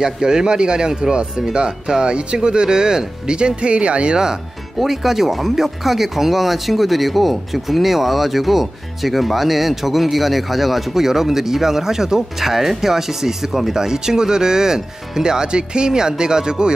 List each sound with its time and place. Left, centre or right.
0.0 s speech: centre
4.7 s speech: centre